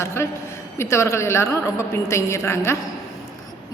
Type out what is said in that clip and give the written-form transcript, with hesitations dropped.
மித்தவர்கள் எல்லாரும் ரொம்ப பின்தங்கிடுறாங்க.